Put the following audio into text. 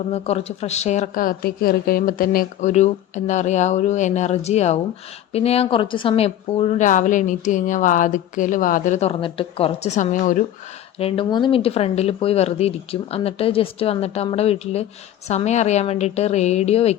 കുറച്ച് ഫ്രഷ് എയറൊക്കെ അകത്തേക്ക് കയറി കഴിയുമ്പോൾ തന്നെ ഒരു എന്താ പറയുക, ഒരു എനർജി ആവും. പിന്നെ ഞാൻ കുറച്ച് സമയം എപ്പോഴും രാവിലെ എണീറ്റ് കഴിഞ്ഞാൽ വാതിൽ തുറന്നിട്ട് കുറച്ച് സമയം ഒരു 2-3 മിനിറ്റ് ഫ്രണ്ടിൽ പോയി വെറുതെ ഇരിക്കും. എന്നിട്ട് ജസ്റ്റ് വന്നിട്ട് നമ്മുടെ വീട്ടിൽ സമയം അറിയാൻ വേണ്ടിയിട്ട് റേഡിയോ.